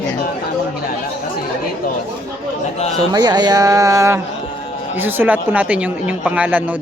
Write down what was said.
Tamang hinala kasi dito. So maya ay isusulat po natin yung inyong pangalan, no.